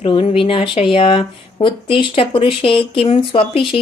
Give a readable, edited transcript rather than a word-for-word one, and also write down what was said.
विनाशय। उत्तिष्ठ पुरुषे किं स्वपिषि।